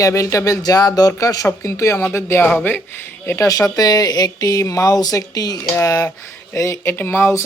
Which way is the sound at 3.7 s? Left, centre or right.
Left.